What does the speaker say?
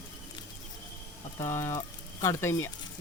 आता काढताय मी.